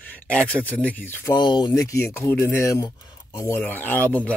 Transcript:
Access to Nicki's phone, Nicki including him on one of our albums.